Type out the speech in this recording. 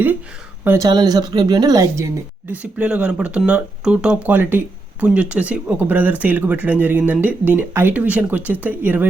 ఇది మన ఛానల్ని సబ్స్క్రైబ్ చేయండి, లైక్ చేయండి. డిస్ప్లేలో కనపడుతున్న 2 టాప్ క్వాలిటీ పుంజు వచ్చేసి ఒక బ్రదర్ సేల్కు పెట్టడం జరిగిందండి. దీని హైట్ విషయానికి వచ్చేస్తే 20.